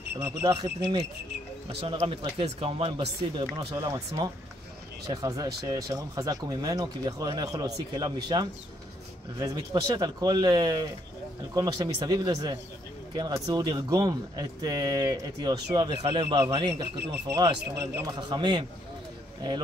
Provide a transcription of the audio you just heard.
בנקודה הכי פנימית. לשון הרע מתרכז כמובן בשיא בריבונו של עולם עצמו, שאומרים חזק הוא ממנו, כביכול אינו יכול להוציא כליו משם, וזה מתפשט על כל מה שמסביב לזה. כן, רצו לרגום את יהושע וכלב באבנים, כך כתוב מפורש, זאת אומרת גם החכמים לא.